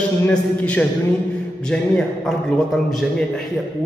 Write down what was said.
الناس اللي كيشاهدوني بجميع أرض الوطن، بجميع الاحياء.